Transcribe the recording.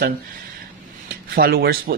Followers po.